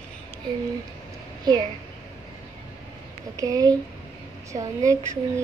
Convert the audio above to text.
And here. Okay, so next we need